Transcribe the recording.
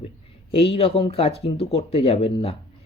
এই রকম কাজ কিন্তু করতে যাবেন না।